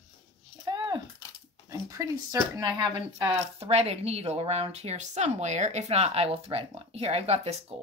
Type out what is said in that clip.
I'm pretty certain I have a threaded needle around here somewhere. If not, I will thread one. Here, I've got this gold.